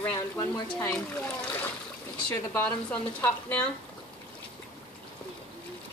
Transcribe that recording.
Round one more time. Make sure the bottom's on the top now.